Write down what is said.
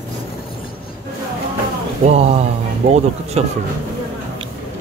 와, 먹어도 끝이 없어.